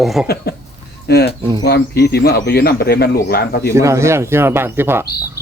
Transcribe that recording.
เออว่าผีสิมาเอาไปอยู่นำประเทศแม่นลูกหลานเขาสิ สินอนเฮียนสินอนบ้านที่พ่อ